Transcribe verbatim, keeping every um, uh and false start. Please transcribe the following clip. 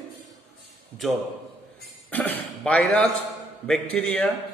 জড়। Virus, bacteria.